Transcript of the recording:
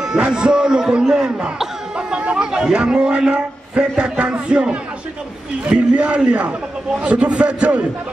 Na zolo kolenga. Yango wana, faites attention. Bilialia, surtout fête oyo.